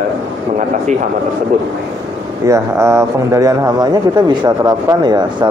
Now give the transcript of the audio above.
Mengatasi hama tersebut? Ya, pengendalian hamanya kita bisa terapkan ya.